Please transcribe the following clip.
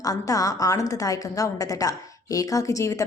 అంతా ఆనందదాయకంగా ఉండదట. ఏకాకి జీవితం.